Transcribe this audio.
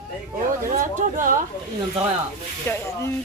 Ủa, để nó cho được. Làm sao à?